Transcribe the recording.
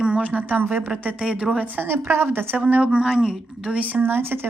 Можна там вибрати те і друге. Це неправда, це вони обманюють. До 18.